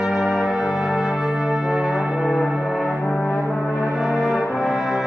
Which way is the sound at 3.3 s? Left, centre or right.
Left.